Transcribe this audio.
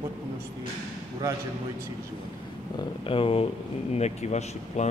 Potpunosti urađen moj cilj života. Evo, neki vaši planovi.